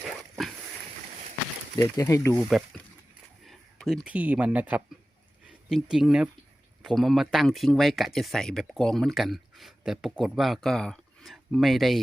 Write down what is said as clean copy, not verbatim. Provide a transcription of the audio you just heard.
เดี๋ยวจะให้ดูแบบ พื้นที่มันนะครับ จริงๆนะ ผมเอามาตั้งทิ้งไว้กะจะใส่แบบกองเหมือนกัน แต่ปรากฏว่าก็ ไม่ได้